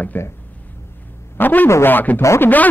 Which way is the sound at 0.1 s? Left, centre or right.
Left.